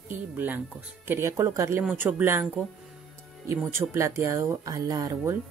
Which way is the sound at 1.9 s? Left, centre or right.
Right.